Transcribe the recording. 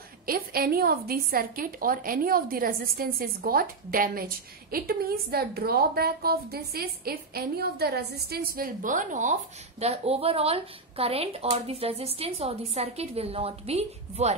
If any of the circuit or any of the resistance is got damaged, it means the drawback of this is if any of the resistance will burn off, the overall current or the resistance or the circuit will not be work.